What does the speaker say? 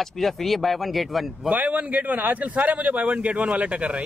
आज pizza free है, buy one get one. Buy one get one, आजकल सारे मुझे by one get one वाले टकर रहे हैं।